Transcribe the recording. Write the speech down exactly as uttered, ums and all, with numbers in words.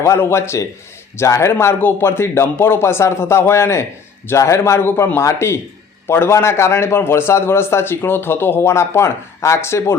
અહેવાલો વચ્ચે જાહેર માર્ગો ઉપરથી ડમ્પરો પસાર થતા હોય અને જાહેર માર્ગો પર માટી પડવાના કારણે પણ વરસાદ વરસતા ચીકણો થતો હોવાના પણ આક્ષેપો.